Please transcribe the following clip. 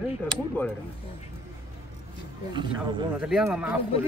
哎，这狗多了这。下个工了，这两个马虎。